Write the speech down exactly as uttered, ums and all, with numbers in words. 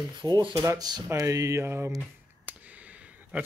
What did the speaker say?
Before, so that's a um, that's